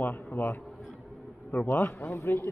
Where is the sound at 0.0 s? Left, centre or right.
Left.